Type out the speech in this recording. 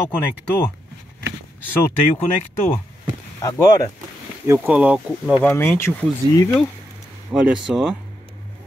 O conector, soltei o conector. Agora eu coloco novamente o fusível, olha só.